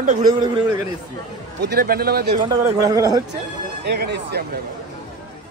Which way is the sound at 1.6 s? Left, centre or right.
Right.